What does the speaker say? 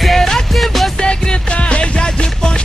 Será que você grita? Seja de ponta.